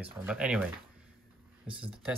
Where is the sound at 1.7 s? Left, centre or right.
Centre.